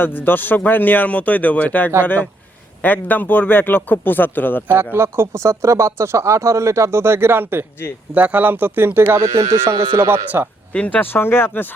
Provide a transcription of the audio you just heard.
দর্শক ভাই নেওয়ার মতোই দেবো, এটা একবারে একদম পড়বে 1,75,000 টাকা। 1,75,000, বাচ্চা সহ 18 লিটার দুধের গ্যারান্টি। জি। দেখালাম তো তিনটি গাভী, তিনটির সঙ্গে ছিল বাচ্চা। তিনটার সঙ্গে আপনি।